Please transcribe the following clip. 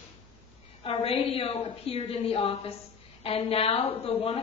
A radio appeared in the office, and now the 1